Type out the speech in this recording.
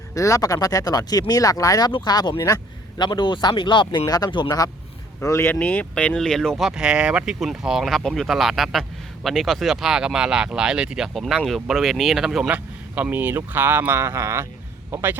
รับประกันพระแท้ตลอดชีพมีหลากหลายนะครับลูกค้าผมนี่นะเรามาดูซ้ำอีกรอบหนึ่งนะครับท่านผู้ชมนะครับ เหรียญนี้เป็นเหรียญหลวงพ่อแพรวัดพิกุลทองนะครับ ผมอยู่ตลาดนัดนะวันนี้ก็เสื้อผ้าก็มาหลากหลายเลยทีเดียวผมนั่งอยู่บริเวณนี้นะท่านผู้ชมนะก็มีลูกค้ามาหา ผมไป